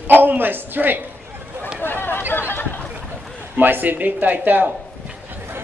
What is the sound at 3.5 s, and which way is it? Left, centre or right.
A man's voice, right.